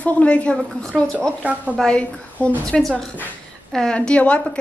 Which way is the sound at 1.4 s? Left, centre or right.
Right.